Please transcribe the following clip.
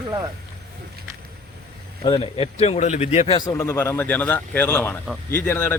അതന്നെ ഏറ്റവും കൂടുതൽ വിദ്യാഭ്യാസം ഉണ്ടെന്ന് പറയുന്ന ജനത കേരളമാണ്. ഈ ജനതയുടെ.